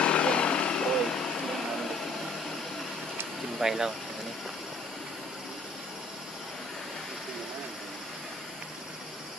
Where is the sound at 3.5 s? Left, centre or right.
Centre.